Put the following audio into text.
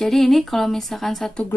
Jadi ini kalau misalkan satu.